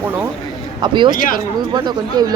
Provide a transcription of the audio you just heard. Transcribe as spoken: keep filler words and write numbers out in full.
போனோம். அப்போ யோசிச்சு பாருங்க, நூறுரூபா டோக்கனுக்கே இவ்வளோ.